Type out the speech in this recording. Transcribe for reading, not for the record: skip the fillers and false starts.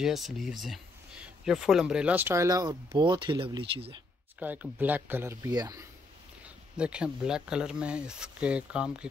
ये स्लीव्स हैं, ये full umbrella style है और बहुत ही लवली चीज़ है। इसका एक ब्लैक कलर भी है, देखें ब्लैक कलर में इसके काम की।